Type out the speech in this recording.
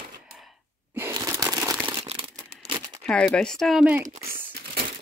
Haribo Starmix.